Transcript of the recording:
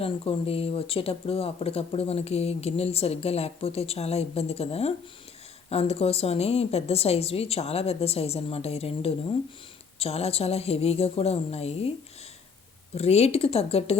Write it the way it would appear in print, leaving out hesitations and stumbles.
అనుకోండి, వచ్చేటప్పుడు అప్పటికప్పుడు మనకి గిన్నెలు సరిగ్గా లేకపోతే చాలా ఇబ్బంది కదా. అందుకోసమని పెద్ద సైజువి, చాలా పెద్ద సైజు అనమాట ఈ రెండును. చాలా చాలా హెవీగా కూడా ఉన్నాయి. రేటుకి తగ్గట్టుగా.